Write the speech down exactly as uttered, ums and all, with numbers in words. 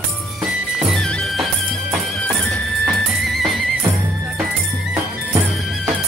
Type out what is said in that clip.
(no speech)